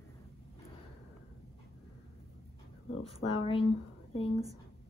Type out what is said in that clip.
Little flowering things.